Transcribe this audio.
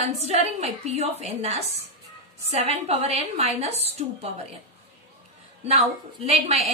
Considering my P of n as 7 power n minus 2 power n. Now let my